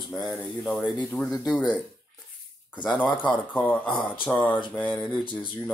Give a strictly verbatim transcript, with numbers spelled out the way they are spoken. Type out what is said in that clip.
Man. And, you know, they need to really do that. Because I know I caught a car uh, charge, man, and it just, you know,